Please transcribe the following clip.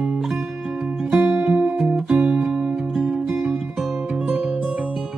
(no speech)